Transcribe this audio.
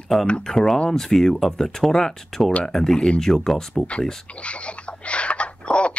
Quran's view of the Torah, and the Injil Gospel, please. Okay.